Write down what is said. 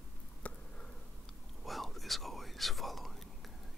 Wealth is always following.